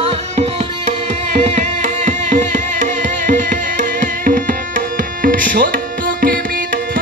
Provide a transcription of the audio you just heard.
করে সত্যকে মিথ্যা।